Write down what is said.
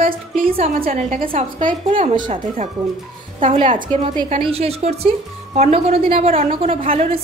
Please আমার চ্যানেলটাকে subscribe করে আমার সাথে থাকুন। তাহলে আজকের মতো এখানেই শেষ করছি। অন্য কোনো দিন আবার অন্য কোনো ভালো।